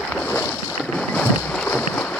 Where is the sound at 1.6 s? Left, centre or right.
Left.